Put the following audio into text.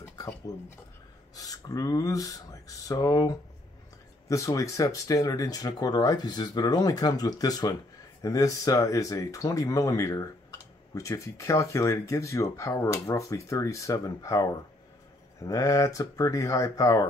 A couple of screws, like so. This will accept standard 1.25 inch eyepieces, but it only comes with this one. And this is a 20 millimeter, which if you calculate it, gives you a power of roughly 37 power. And that's a pretty high power.